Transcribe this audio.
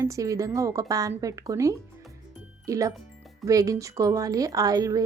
ఈ విధంగా ఒక ప్యాన్ పెట్టుకొని ఇలా వేగించుకోవాలి. ఆయిల్.